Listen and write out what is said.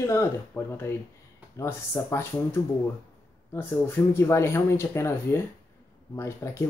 Nada, pode matar ele. Nossa, essa parte foi muito boa. Nossa, é um filme que vale realmente a pena ver. Mas para que